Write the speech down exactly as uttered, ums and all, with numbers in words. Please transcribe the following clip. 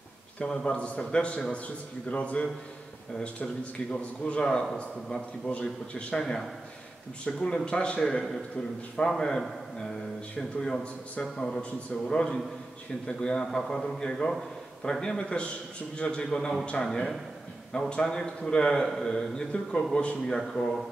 Witamy bardzo serdecznie Was wszystkich, drodzy, z Czerwińskiego Wzgórza, u stóp Matki Bożej Pocieszenia. W tym szczególnym czasie, w którym trwamy, świętując setną rocznicę urodzin świętego Jana Pawła drugiego, pragniemy też przybliżać jego nauczanie. Nauczanie, które nie tylko głosił jako